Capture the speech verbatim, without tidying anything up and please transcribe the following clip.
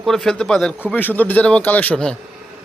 করে ফেলতে পারেন। খুবই সুন্দর ডিজাইন এবং কালেকশন। হ্যাঁ।